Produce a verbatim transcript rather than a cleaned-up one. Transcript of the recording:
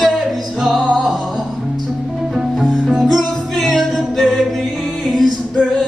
Baby's heart grew feel the baby's breath.